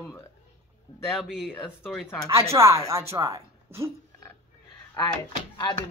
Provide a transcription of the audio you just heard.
That'll be a story time. I try. All right. I've been.